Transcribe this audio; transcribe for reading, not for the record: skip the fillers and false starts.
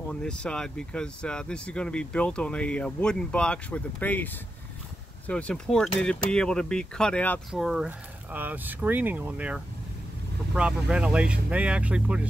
On this side, because this is going to be built on a wooden box with a base, so it's important that it be able to be cut out for screening on there for proper ventilation. May actually put a